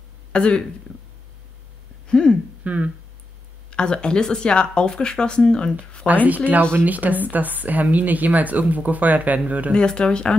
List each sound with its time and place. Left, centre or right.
0.3 s speech: centre
2.0 s speech: centre
2.6 s speech: right
3.7 s speech: centre
6.2 s speech: right
9.8 s speech: centre